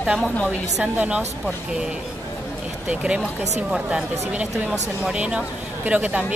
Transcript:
Estamos movilizándonos porque creemos que es importante. Si bien estuvimos en Moreno, creo que también.